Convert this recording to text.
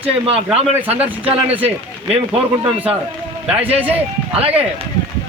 మా గ్రామాన్ని సందర్శించాలనేసి మేము కోరుకుంటున్నాం సార్. దయచేసి అలాగే.